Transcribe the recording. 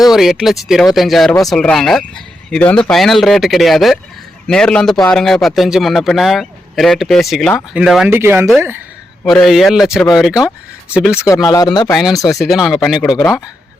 ஒரு 8,25,000 ரூபாய் சொல்கிறாங்க. இது வந்து ஃபைனல் ரேட்டு கிடையாது. நேரில் வந்து பாருங்கள், 15 முன்ன பின்ன ரேட்டு பேசிக்கலாம். இந்த வண்டிக்கு வந்து ஒரு 7 லட்ச ரூபாய் வரைக்கும் சிபில் ஸ்கோர் நல்லா இருந்தால் ஃபைனான்ஸ் வசதியும் நாங்கள் பண்ணி கொடுக்குறோம்.